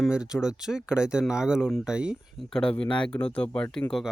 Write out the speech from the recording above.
మీరు చూడొచ్చు, ఇక్కడైతే నాగలు ఉంటాయి. ఇక్కడ వినాయకునితో పాటు ఇంకొక.